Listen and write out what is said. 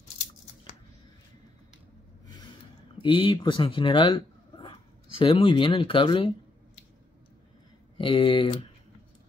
Y pues en general se ve muy bien el cable.